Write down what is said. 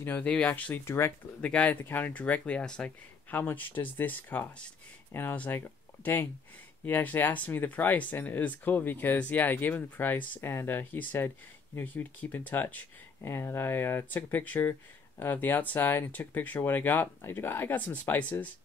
You know, they actually the guy at the counter directly asked, like, how much does this cost? And I was like, dang, he actually asked me the price, and it was cool because, yeah, I gave him the price, and he said, you know, he would keep in touch. And I took a picture of the outside and took a picture of what I got. I got some spices.